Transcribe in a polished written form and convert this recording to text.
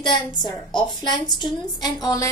The answer, offline students and online.